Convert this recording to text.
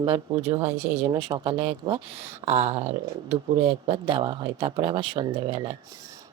তিনবার পুজো হয়, সেই জন্য সকালে একবার আর দুপুরে একবার দেওয়া হয়, তারপরে আবার সন্ধেবেলায়।